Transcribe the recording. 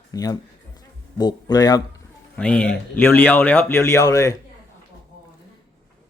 นี่ครับ บุกเลยครับ นี่เรียวๆเลยครับเรียวๆเลย